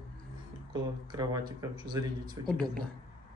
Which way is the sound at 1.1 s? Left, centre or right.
Centre.